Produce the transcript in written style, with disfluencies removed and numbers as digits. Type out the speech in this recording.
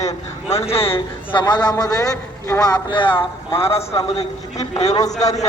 म्हणजे समाजामध्ये किंवा आपल्या महाराष्ट्रामध्ये किती बेरोजगारी.